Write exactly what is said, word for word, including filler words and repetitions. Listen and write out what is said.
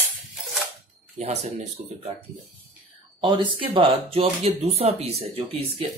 यहां से हमने इसको फिर काट लिया। और इसके बाद जो अब ये दूसरा पीस है जो कि इसके